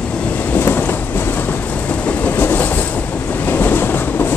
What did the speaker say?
(no speech)